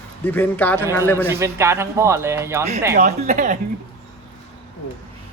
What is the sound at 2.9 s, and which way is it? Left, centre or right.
Speech, right.